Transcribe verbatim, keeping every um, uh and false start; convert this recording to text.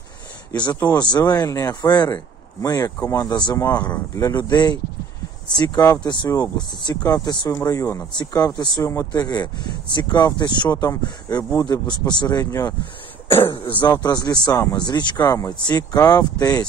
Із-за того земельні афери, ми, як команда Земагро, для людей, цікавте свою область, цікавте своїм районом, цікавте своїм О Т Г, цікавтесь, що там буде безпосередньо завтра з лісами, з річками. Цікавтесь.